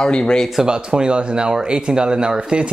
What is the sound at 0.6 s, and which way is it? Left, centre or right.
Speech, right.